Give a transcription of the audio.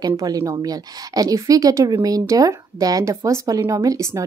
Polynomial. And if we get a remainder, then the first polynomial is not